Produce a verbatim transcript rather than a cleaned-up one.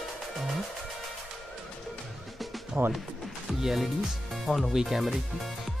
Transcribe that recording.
और ऑन, ये L E Ds on हो गई कैमरे की।